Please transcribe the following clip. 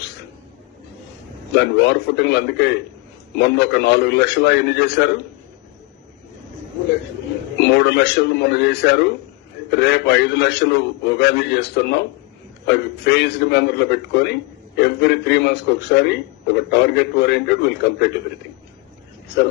దాని war footing. అందుకే మొన్న ఒక 4 లక్షల ఎన్ని చేశారు? 3 లక్షలు మొన్న చేశారు. రేపు 5 లక్షలు ఉగాది చేస్తున్నాం. అవి ఫేజ్డ్ మేనర్ లో పెట్టుకొని ఎవ్రీ 3 మంత్స్ కి ఒకసారి ఒక target oriented will complete everything. Sir.